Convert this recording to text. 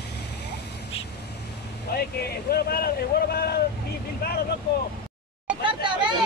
Oye, que el güero va a dar 1000 varos, loco.